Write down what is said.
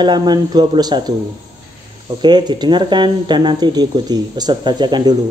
Halaman 21. Oke, didengarkan dan nanti diikuti. Ustaz bacakan dulu.